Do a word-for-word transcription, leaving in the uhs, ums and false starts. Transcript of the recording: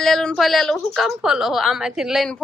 ફલેલું ને ફલેલું હું કામ ફોલો હો? આમાંથી લઈને.